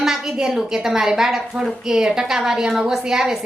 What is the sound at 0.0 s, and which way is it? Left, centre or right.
A woman's voice, centre.